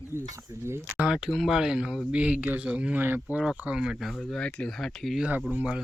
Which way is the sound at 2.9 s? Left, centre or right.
Right.